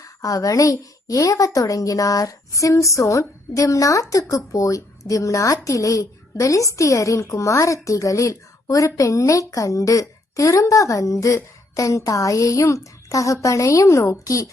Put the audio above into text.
அவனை ஏவத் தொடங்கினார். சிம்சோன் திம்னாத்துக்கு போய் திம்னாத்திலே பெலிஸ்தியரின் குமாரத்திகளில் ஒரு பெண்ணை கண்டு திரும்ப வந்து தன் தாயையும் தகப்பனையும் நோக்கி,